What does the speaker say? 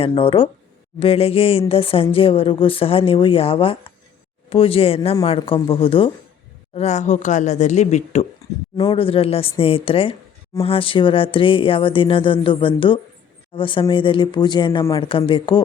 ಅನ್ನೋರು ಬೆಳಗ್ಗೆಯಿಂದ ಸಂಜೆವರೆಗೂ ಸಹ ನೀವು ಯಾವ ಪೂಜೆಯನ್ನು ಮಾಡ್ಕೊಬಹುದು, ರಾಹುಕಾಲದಲ್ಲಿ ಬಿಟ್ಟು. ನೋಡಿದ್ರಲ್ಲ ಸ್ನೇಹಿತರೆ, ಮಹಾಶಿವರಾತ್ರಿ ಯಾವ ದಿನದಂದು ಬಂದು ಯಾವ ಸಮಯದಲ್ಲಿ ಪೂಜೆಯನ್ನು ಮಾಡ್ಕೊಬೇಕು.